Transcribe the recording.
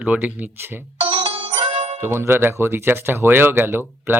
Loading নিচ্ছে। তো বন্ধুরা দেখো, রিচার্জটা হয়েও গেল। প্লাস।